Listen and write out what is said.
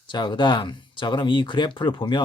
자, 그 다음. 자, 그럼 이 그래프를 보면